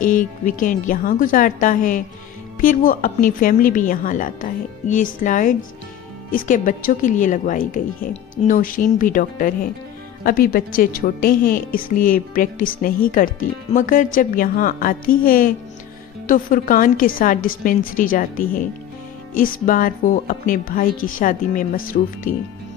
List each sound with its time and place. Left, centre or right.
0.0 s a woman's voice: left